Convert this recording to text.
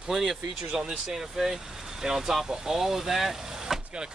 Plenty of features on this Santa Fe, and on top of all of that, it's going to